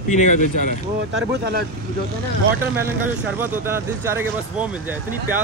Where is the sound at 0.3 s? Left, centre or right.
Left.